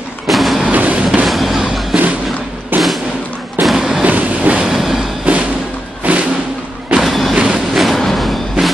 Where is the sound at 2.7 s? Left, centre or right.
Right.